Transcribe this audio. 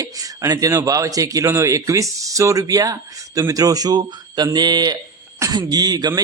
અને તેનો ભાવ છે કિલોનો 2100 રૂપિયા. તો મિત્રો, શું તમને ઘી ગમે?